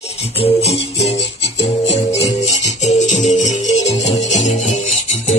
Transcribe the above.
(no speech)